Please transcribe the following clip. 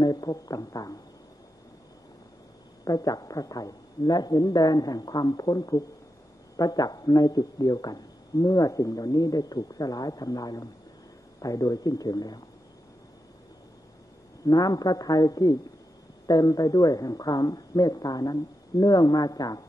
ในภพต่างๆประจักษ์พระทัยและเห็นแดนแห่งความพ้นทุกข์ ประจักษ์ในจุดเดียวกันเมื่อสิ่งเหล่านี้ได้ถูกสลายทำลายลง ไปโดยสิ้นเชิงแล้ว น้ำพระทัยที่ เต็มไปด้วยแห่งความเมตตานั้นเนื่องมาจาก